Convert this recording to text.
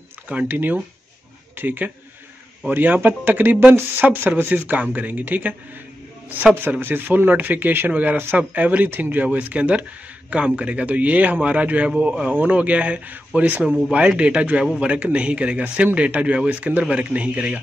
Continue, ठीक है। और यहाँ पर तकरीबन सब सर्विसेज काम करेंगी, ठीक है, सब services, full notification वगैरह सब एवरीथिंग जो है वो इसके अंदर काम करेगा। तो ये हमारा जो है वो ऑन हो गया है और इसमें मोबाइल डेटा जो है वो वर्क नहीं करेगा, सिम डेटा जो है वो इसके अंदर वर्क नहीं करेगा।